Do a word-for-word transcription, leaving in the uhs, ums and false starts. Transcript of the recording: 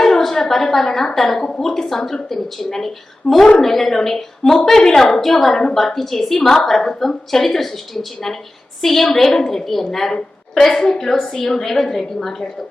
రోజుల పరిపాలన తనకు పూర్తి సంతృప్తినిచ్చిందని, మూడు నెలల్లోనే ముప్పై వేల ఉద్యోగాలను భర్తీ చేసి మా ప్రభుత్వం చరిత్ర సృష్టించిందని సీఎం రేవంత్ రెడ్డి అన్నారు. ప్రెస్ మీట్ లో సీఎం రేవంత్ రెడ్డి మాట్లాడుతూ.